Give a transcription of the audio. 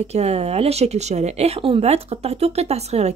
على شكل شرائح، ومن بعد قطعته قطع صغيرة.